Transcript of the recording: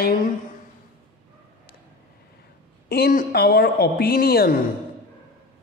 In our opinion.